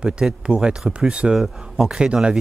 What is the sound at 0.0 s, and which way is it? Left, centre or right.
Speech, centre.